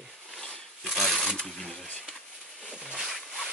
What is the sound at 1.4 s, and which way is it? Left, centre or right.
Speech, centre.